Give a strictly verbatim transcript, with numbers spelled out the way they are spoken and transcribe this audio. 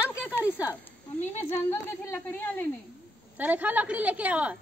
काम के करी सब? मम्मी मैं जंगल गई थी लकड़ियाँ लेने। तने खा लकड़ी लेके आवा।